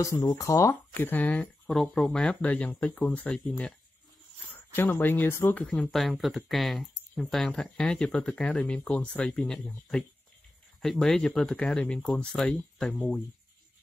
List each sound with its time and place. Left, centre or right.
0.0 s speech: left
1.0 s speech: centre
1.7 s speech: centre
4.7 s speech: left
5.8 s speech: centre